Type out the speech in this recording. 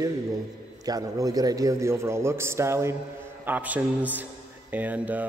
You will have gotten a really good idea of the overall look, styling, options, and